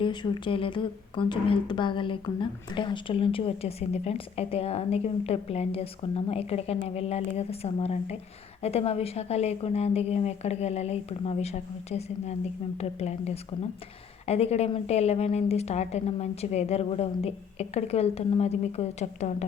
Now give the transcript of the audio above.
Shoot చేయలేదు, కొంచెం health బాగా లేకుండా అంటే హాస్టల్ నుంచి వచ్చేసింది ఫ్రెండ్స్. అయితే అందుకే మేము ట్రిప్ ప్లాన్ చేసుకున్నాము. ఎక్కడికైనా వెళ్ళాలి కదా సమ్మర్ అంటే. అయితే మా విశాఖ లేకుండా అందుకే మేము ఎక్కడికి వెళ్ళాలి. ఇప్పుడు మా విశాఖ వచ్చేసింది, అందుకే మేము ట్రిప్ ప్లాన్ చేసుకున్నాం. అయితే ఇక్కడ ఏమంటే 11 అయింది స్టార్ట్ అయిన, మంచి వెదర్ కూడా ఉంది. ఎక్కడికి వెళ్తున్నాం అది మీకు చెప్తూ ఉంటాను.